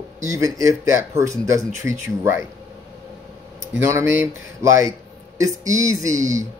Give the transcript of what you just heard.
even if that person doesn't treat you right. You know what I mean? Like, it's easy.